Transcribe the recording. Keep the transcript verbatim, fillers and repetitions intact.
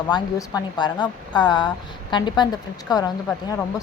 வாங்கி யூஸ் பண்ணி பாருங்கள். கண்டிப்பாக இந்த ஃப்ரிட்ஜ் கவர் வந்து பார்த்திங்கன்னா ரொம்ப.